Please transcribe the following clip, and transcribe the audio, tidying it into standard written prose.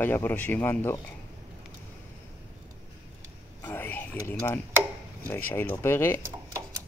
Vaya aproximando. Ahí, y el imán, veis, ahí lo pegue.